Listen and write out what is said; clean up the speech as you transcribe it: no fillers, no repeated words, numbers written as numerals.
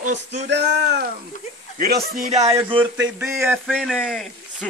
Ostuda. Kdo snídá jogurty, bije finy.